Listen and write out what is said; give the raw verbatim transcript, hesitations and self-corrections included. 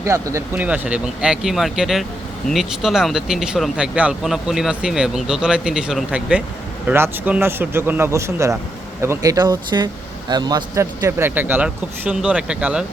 আপনাদের পূর্ণিমা শাড়ি। এবং একই মার্কেটের নিচতলায় আমাদের তিনটি শোরুম থাকবে, আলপনা, পূর্ণিমা, সিমে, এবং দোতলায় তিনটি শোরুম থাকবে, রাজকন্যা, সূর্যকন্যা, বসুন্ধরা। এবং এটা হচ্ছে মাস্টার্ড টাইপের একটা কালার, খুব সুন্দর একটা কালার।